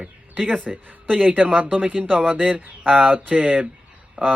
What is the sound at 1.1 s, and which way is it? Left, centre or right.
Speech, right.